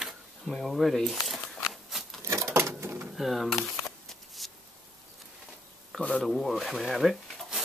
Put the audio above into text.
And we already got a load of water coming out of it.